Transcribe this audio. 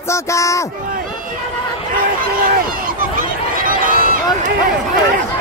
松岡。